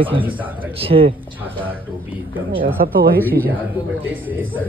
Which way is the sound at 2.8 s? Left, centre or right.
Right.